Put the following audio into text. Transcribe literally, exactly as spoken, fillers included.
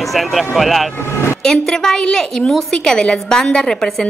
Centro escolar. Entre baile y música de las bandas representativas.